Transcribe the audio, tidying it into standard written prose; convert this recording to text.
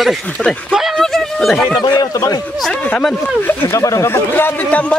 Patay. Patay. Patay. Tabang tabang. Taman. Gaba dong gaba. Grabe tambal.